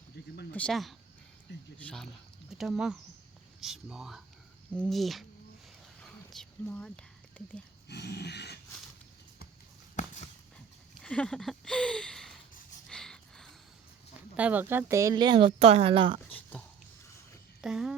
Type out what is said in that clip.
Puas sab? Puas rau mob? Tsis mob. Tsis mob dag tiag tiag. Tais pom koj tev liab nkaus tom los. Ta.